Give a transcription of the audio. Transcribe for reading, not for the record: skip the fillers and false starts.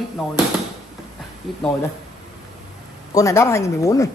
Ít nồi này. Ít nồi đây. Con này đắt 2014 này.